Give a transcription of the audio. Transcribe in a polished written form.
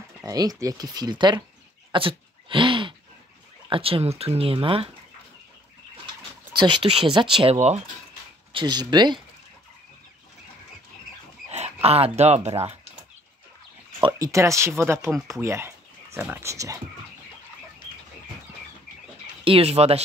Ej, jaki filtr? A co? A czemu tu nie ma? Coś tu się zacięło. Czyżby? A, dobra. O, i teraz się woda pompuje. Zobaczcie. I już woda się